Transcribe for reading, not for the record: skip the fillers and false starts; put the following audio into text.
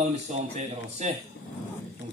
Mal mi sawm pek raw se.